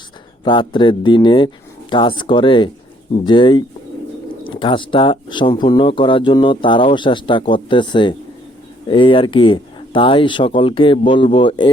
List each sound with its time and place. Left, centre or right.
0.4 s speech: centre